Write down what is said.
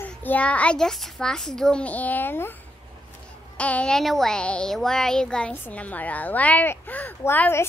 Yeah, I just fast zoom in. And anyway, where are you going, Cinnamoroll? Where is